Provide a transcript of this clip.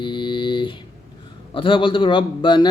অথবা বলতে পারি রব্বানা।